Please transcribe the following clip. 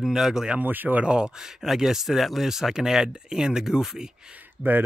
And ugly. I'm going to show it all. And I guess to that list I can add and the goofy. But